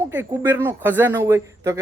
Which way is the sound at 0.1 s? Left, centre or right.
Centre.